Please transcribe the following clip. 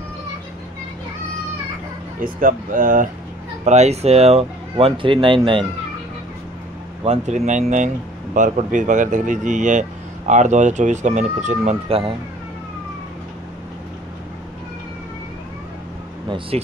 इसका प्राइस है 1399, 1399। बारकोड भी वगैरह देख लीजिए। ये 8/2024 का मैन्युफैक्चरिंग मंथ का है, नहीं 6।